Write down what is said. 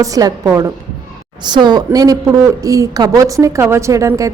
లేకపోవడం. సో నేను ఇప్పుడు ఈ కబోర్డ్స్ని కవర్ చేయడానికి అయితే.